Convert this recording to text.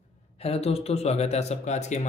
Hello दोस्तों, स्वागत है आप सबका आज के।